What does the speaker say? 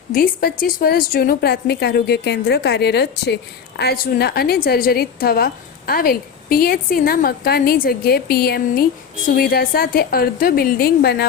20-25 વર્ષ જૂનું પ્રાથમિક આરોગ્ય કેન્દ્ર કાર્યરત છે. આ જૂના અને જર્જરિત થવા આવેલ પીએચસીના મકાનની જગ્યાએ પીએમની સુવિધા સાથે અર્ધ બિલ્ડિંગ બનાવવા.